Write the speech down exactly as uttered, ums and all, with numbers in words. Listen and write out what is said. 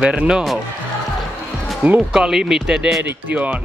Know. Luka Limited Edition.